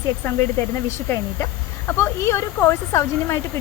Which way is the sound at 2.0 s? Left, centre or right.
Left.